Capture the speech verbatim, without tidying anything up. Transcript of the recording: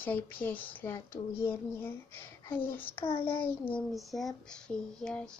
Dzisiaj prześladuje mnie, ale z kolejnym zaprzyjaźnieniem.